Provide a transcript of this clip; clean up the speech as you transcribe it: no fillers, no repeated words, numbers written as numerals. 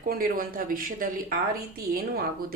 ಕೊಂಡಿರುವಂತಹ ವಿಷಯದಲ್ಲಿ ಆ ರೀತಿ ಏನೂ ಆಗೋದಿಲ್ಲ.